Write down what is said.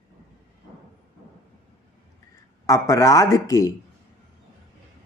अपराध के।